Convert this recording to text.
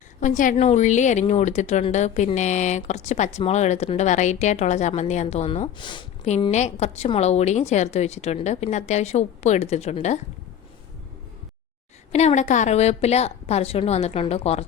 അപ്പം ചേട്ടന് ഉള്ളി അരിഞ്ഞു കൊടുത്തിട്ടുണ്ട്. പിന്നെ കുറച്ച് പച്ചമുളക് എടുത്തിട്ടുണ്ട്. വെറൈറ്റി ആയിട്ടുള്ള ചമ്മന്തിയാന്ന് തോന്നുന്നു. പിന്നെ കുറച്ച് മുളക് പൊടിയും ചേർത്ത് വെച്ചിട്ടുണ്ട്. പിന്നെ അത്യാവശ്യം ഉപ്പ് എടുത്തിട്ടുണ്ട്. പിന്നെ നമ്മുടെ കറിവേപ്പില പറിച്ചുകൊണ്ട് വന്നിട്ടുണ്ട്. കുറച്ച്.